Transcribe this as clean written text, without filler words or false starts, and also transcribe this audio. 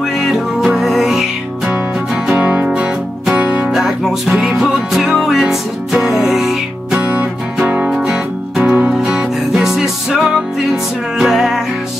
It away like most people do it today. This is something to last.